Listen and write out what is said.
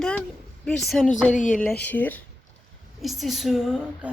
Bir sənuzeri yerləşir. İsti suyu.